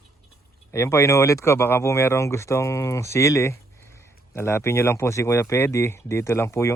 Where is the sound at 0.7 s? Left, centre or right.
Centre.